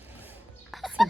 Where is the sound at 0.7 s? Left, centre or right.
Centre.